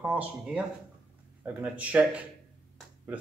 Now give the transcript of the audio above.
Pass from here. I'm going to check with a